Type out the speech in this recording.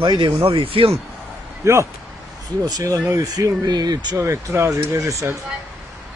Ide u novi film. Ja, snima se jedan novi film i čovjek traži režiser.